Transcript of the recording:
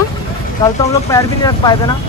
कल तो हम लोग पैर भी नहीं रख पाए थे ना।